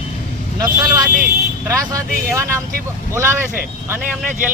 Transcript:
નક્સલવાદી, ત્રાસવાદી એવા નામથી બોલાવે છે અને એમને જેલ.